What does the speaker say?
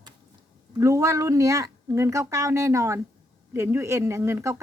รู้ว่ารุ่นเนี้ย เงิน99แน่นอน เหรียญ UN เนี่ยเงิน99